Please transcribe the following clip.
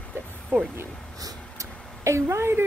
For you. A writer.